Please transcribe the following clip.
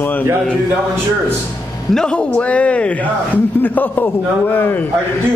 One, yeah, dude, that one's yours. No way! Yeah. No way!